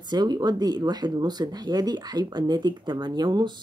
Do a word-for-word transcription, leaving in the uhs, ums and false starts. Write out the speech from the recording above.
تساوي، ودي الواحد ونص الناحية دي، هيبقى الناتج تمانية ونص.